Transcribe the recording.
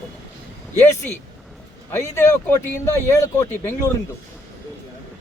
AC 5 ಕೋಟಿಯಿಂದ 7 ಕೋಟಿ ಬೆಂಗಳೂರಿಂದು.